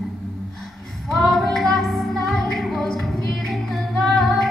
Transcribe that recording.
Before last night, wasn't feeling the love.